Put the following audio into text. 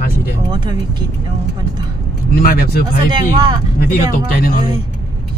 สีแดง โอ้ทวีกิจโอ้คนต่อ นี่มาแบบเซอร์ไพรส์พี่ แสดงว่า ให้พี่ก็ตกใจแน่นอนเลย